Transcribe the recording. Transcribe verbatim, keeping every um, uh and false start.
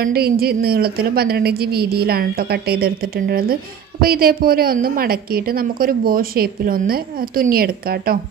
രണ്ട് ഇഞ്ച് നീളത്തിലും പന്ത്രണ്ട് ഇഞ്ച് വീതിയിലാണ് കേട്ടോ കട്ട് ചെയ്തെടുത്തിട്ടുള്ളത്. അപ്പോൾ ഇതേപോലെ ഒന്ന് മടക്കിയിട്ട് നമുക്കൊരു ബോ ഷേപ്പിലൊന്ന് തുന്നിയെടുക്കാം കേട്ടോ.